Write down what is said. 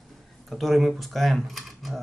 который мы пускаем.